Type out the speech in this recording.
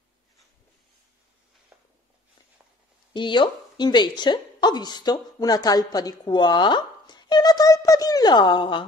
Io, invece, ho visto una talpa di qua e una talpa di là.